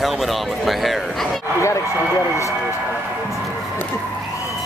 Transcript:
Helmet on with my hair. You gotta just.